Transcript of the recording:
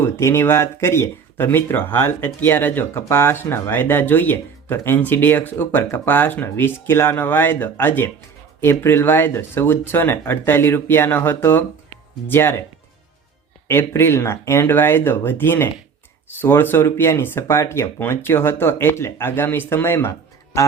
તેની વાત કરીએ તો મિત્રો, હાલ અત્યારે જો કપાસના વાયદા જોઈએ તો એનસીડીએક્સ ઉપર કપાસનો 20 કિલાનો વાયદો આજે એપ્રિલ વાયદો 1448 રૂપિયાનો હતો, જ્યારે એપ્રિલના એન્ડ વાયદો વધીને 1600 રૂપિયાની સપાટીએ પહોંચ્યો હતો. એટલે આગામી સમયમાં આ